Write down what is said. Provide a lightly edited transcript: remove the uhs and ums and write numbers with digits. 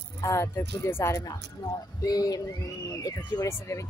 Per curiosare un attimo e per chi volesse ovviamente.